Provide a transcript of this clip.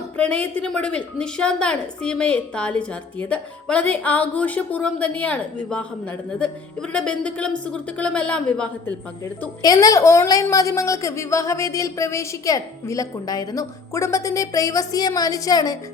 പ്രണയത്തിനുമൊടുവിൽ നിശാന്താണ് സീമയെ താലി ചാർത്തിയത്. വളരെ ആഘോഷപൂർവ്വം തന്നെയാണ് വിവാഹം നടന്നത്. ഇവരുടെ ബന്ധുക്കളും സുഹൃത്തുക്കളുമെല്ലാം വിവാഹത്തിൽ പങ്കെടുത്തു. എന്നാൽ ഓൺലൈൻ മാധ്യമങ്ങൾക്ക് വിവാഹവേദിയിൽ പ്രവേശിക്കാൻ വിലക്കുണ്ടായിരുന്നു. കുടുംബത്തിന്റെ പ്രൈവസിയെ മാനിച്ചാണ്.